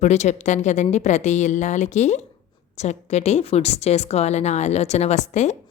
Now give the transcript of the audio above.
ఇప్పుడు చెప్తాను కదండి, ప్రతి ఇల్లాలకి చక్కటి ఫుడ్స్ చేసుకోవాలనే ఆలోచన వస్తే.